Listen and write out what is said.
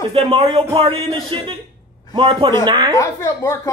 Is there Mario Party in this shit, nigga? Mario Party 9? I felt more